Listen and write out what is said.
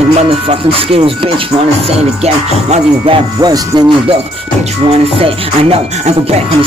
Motherfucking skills, bitch, wanna say it again. All you rap worse than you look, bitch, wanna say, I know, I go back on the.